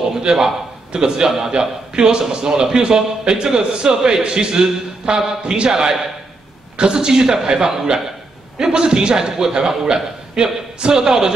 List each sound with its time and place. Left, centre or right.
0.3 s a man's voice: right
6.8 s a man's voice: right